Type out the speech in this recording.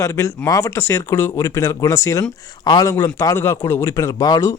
சார்பில் மாவட்ட செயற்குழு உறுப்பினர் குணசீலன், ஆலங்குளம் தாலுகா குழு உறுப்பினர் பாலு,